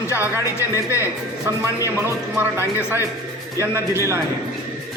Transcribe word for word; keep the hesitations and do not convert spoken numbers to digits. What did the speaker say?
आमच्या आघाडीचे नेते सन्माननीय मनोज कुमार डांगे साहेब यांना दिलेला आहे.